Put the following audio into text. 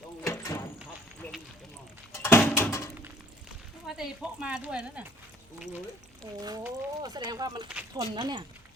ต้องลดความพับลงอีกจักหน่อย ว่าแต่พกมาด้วยนั่นน่ะ โอ้ย โอ้แสดงว่ามันทนนะเนี่ย